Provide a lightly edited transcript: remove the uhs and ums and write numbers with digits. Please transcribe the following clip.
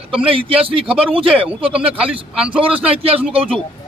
તમને ઇતિહાસની ખબર હું છે? હું તો તમને ખાલી 500 વર્ષના ઇતિહાસનું કહું છું.